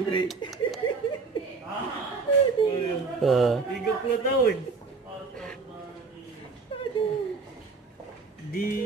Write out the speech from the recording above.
30 tahun. Di.